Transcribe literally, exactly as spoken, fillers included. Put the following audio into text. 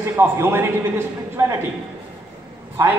Of humanity with spirituality. Finally,